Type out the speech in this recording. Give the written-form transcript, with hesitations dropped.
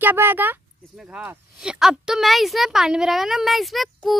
क्या बोएगा? इसमें घास। अब तो मैं इसमें पानी भरेगा ना, मैं इसमें।